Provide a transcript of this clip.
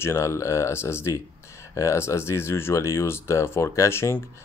SSD. SSD is usually used for caching.